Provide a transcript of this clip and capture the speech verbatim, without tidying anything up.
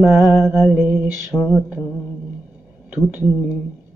Allait chantant, toute nue.